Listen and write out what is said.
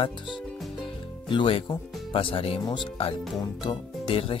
Luego pasaremos al punto de